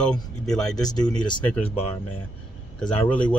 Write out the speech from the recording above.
You'd be like, this dude need a Snickers bar, man. Because I really